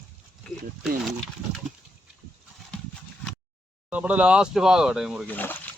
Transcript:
നമ്മുടെ ലാസ്റ്റ് ഭാഗമാട്ടെ മുറിക്കുന്നത്.